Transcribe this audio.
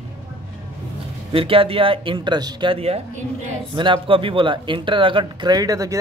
फिर क्या दिया है? इंटरेस्ट। क्या दिया है? इंटरेस्ट। मैंने आपको अभी बोला इंटरेस्ट अगर क्रेडिट है तो किधर?